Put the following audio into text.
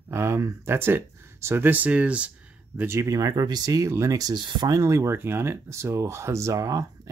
That's it. So this is the GPD MicroPC. Linux is finally working on it, so huzzah.